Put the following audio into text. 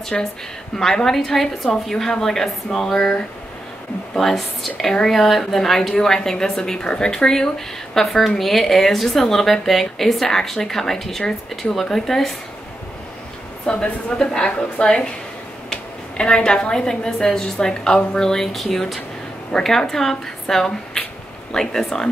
Just my body type, so if you have like a smaller bust area than I do, I think this would be perfect for you. But for me, it is just a little bit big. I used to actually cut my t-shirts to look like this. So this is what the back looks like. And I definitely think this is just like a really cute workout top. So like this one.